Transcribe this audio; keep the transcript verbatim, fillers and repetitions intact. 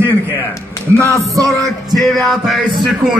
На сорок девятой секунде.